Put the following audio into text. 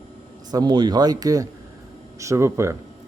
Самої гайки ШВП.